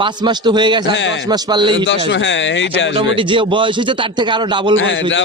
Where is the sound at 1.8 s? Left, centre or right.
Left.